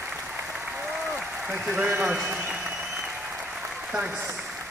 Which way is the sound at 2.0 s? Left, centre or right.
Centre.